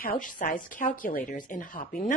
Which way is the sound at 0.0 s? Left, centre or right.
Left.